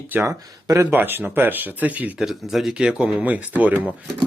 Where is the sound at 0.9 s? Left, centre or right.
Right.